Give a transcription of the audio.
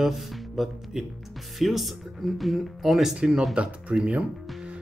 But it feels honestly not that premium.